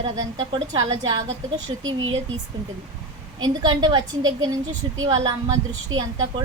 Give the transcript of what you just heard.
అదంతా కూడా చాలా జాగ్రత్తగా శృతి వీడియో తీసుకుంటుంది. ఎందుకంటే వచ్చిన దగ్గర నుంచి శృతి వాళ్ళ అమ్మ దృష్టి అంతా కూడా.